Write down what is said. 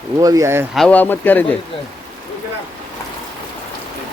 वो अभी हवा मत करे दे.